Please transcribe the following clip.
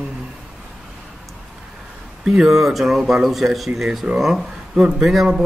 ပြီးတော့ကျွန်တော်တို့ဘာလုပ်စရာရှိလဲဆိုတော့သူဘယ်ညာမပေါ်။